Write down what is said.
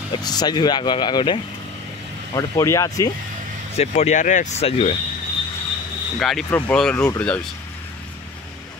Exercise ହୁଏ। ଆଗ ଗୋଟେ ପଡ଼ିଆ ଅଛି, ସେ ପଡ଼ିଆରେ ଏକ୍ସରସାଇଜ ହୁଏ। ଗାଡ଼ି ପ୍ରବଳ ରୋଡ଼ରେ ଯାଉଛି।